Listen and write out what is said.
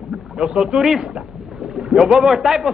Eu sou turista. Eu vou voltar para o